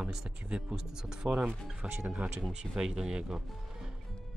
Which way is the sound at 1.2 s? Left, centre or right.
Centre.